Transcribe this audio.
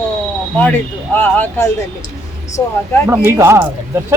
ಮಾಡಿದ್ರು ಆ ಕಾಲದಲ್ಲಿ. ಸೊ ಹಾಗಾಗಿ ಮೇಡಮ್, ಈಗ ದರ್ಶನ್.